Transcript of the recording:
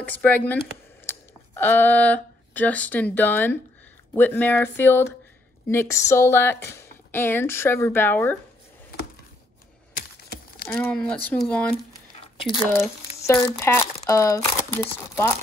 Alex Bregman, Justin Dunn, Whit Merrifield, Nick Solak, and Trevor Bauer. Let's move on to the third pack of this box.